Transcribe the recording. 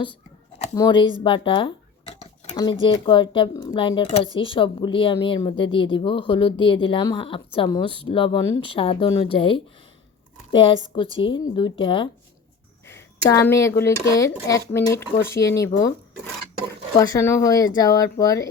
মরিচ বাটা আমি যে কয়টা ব্লাইন্ডার করছি সবগুলি আমি এর মধ্যে দিয়ে দিব। হলুদ দিয়ে দিলাম হাফ চামচ, লবণ স্বাদ অনুযায়ী, পেঁয়াজ কুচি 2টা। তো আমি এগুলিকে 1 মিনিট কষিয়ে নিব। কষানো হয়ে যাওয়ার পর।